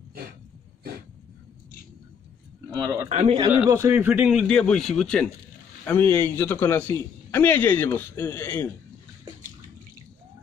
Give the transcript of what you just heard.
আমার আমি বস আমি ফিটিং দিয়ে বইছি, বুঝছেন? আমি এই যতক্ষণ আছি, আমি এই যে বস এই।